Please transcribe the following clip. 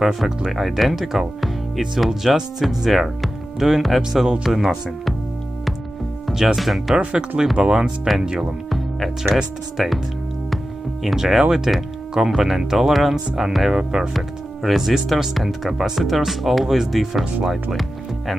perfectly identical, it will just sit there, doing absolutely nothing. Just a perfectly balanced pendulum, at rest state. In reality, component tolerance are never perfect. Resistors and capacitors always differ slightly, and